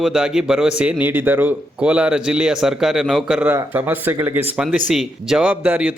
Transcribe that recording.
ಭರವಸೆ ನೀಡಿದರು. ಕೋಲಾರ ಜಿಲ್ಲೆಯ ಸರ್ಕಾರಿ ನೌಕರರ ಸಮಸ್ಯೆಗಳಿಗೆ ಸ್ಪಂದಿಸಿ ಜವಾಬ್ದಾರಿಯುತ.